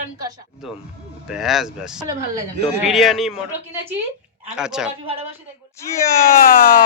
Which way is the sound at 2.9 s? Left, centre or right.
Centre.